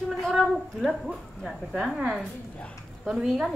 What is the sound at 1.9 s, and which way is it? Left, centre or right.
A woman's voice, centre.